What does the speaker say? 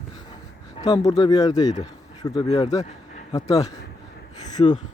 Tam burada bir yerdeydi. Şurada bir yerde. Hatta şu.